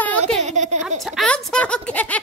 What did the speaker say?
Talking. I'm talking.